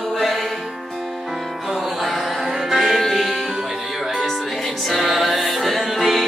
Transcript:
Away. Oh, I believe. Wait, no, you're right. Yesterday came suddenly.